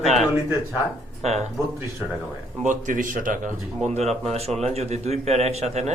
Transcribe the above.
কেউ নিতে চায় 3200 টাকা ভাইয়া। 3200 টাকা। বন্ধুরা আপনারা শুনলেন, যদি দুই পেয়ার একসাথে নেন।